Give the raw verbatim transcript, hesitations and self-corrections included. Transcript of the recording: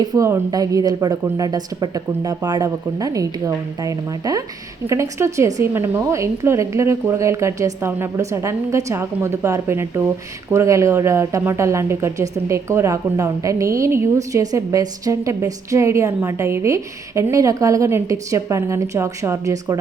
సేఫ్గా ఉంటాయి, గీతలు పడకుండా, డస్ట్ పట్టకుండా, పాడవకుండా నీట్గా ఉంటాయి అన్నమాట. ఇంకా నెక్స్ట్ వచ్చేసి మనము ఇంట్లో రెగ్యులర్గా కూరగాయలు కట్ చేస్తూ ఉన్నప్పుడు సడన్గా చాకు మొద్దు పారిపోయినట్టు కూరగాయలు, టమాటాలు లాంటివి కట్ చేస్తుంటే ఎక్కువ రాకుండా ఉంటాయి. నేను యూజ్ చేసే బెస్ట్ అంటే బెస్ట్ ఐడియా అనమాట ఇది. ఎన్ని రకాలుగా నేను టిప్స్ చెప్పాను కానీ చాక్ షార్ప్ చేసుకోవడం.